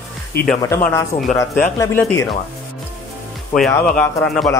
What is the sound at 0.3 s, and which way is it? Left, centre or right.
Speech, left.